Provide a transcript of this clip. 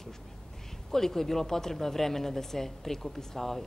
Službi. Koliko je bilo potrebno vremena da se prikupi sva